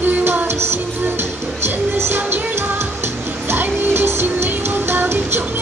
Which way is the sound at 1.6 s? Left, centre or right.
Right.